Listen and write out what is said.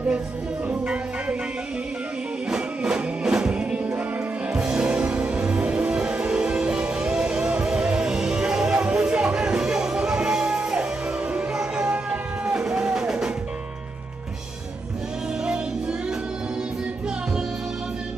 Let's do away. Put your hands together for Lonnie! Lonnie!